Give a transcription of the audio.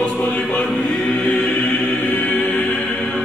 Господи, помилуй.